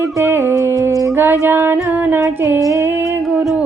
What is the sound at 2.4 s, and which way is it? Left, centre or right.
Music, right.